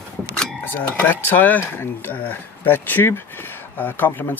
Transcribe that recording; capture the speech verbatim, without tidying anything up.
There's a bat tire and a bat tube, uh, complements.